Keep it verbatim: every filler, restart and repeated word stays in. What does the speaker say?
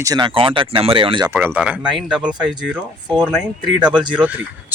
నా contact number ఏమైనా చెప్పగలుగుతారా? Nine double five zero four nine three double zero three.